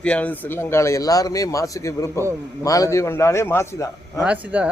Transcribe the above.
ஸ்ரீலங்கால எல்லாருமே மாசிக்கு விருப்பம். மாலத்தீவு வந்தாலே மாசி தான். மாசி தான்.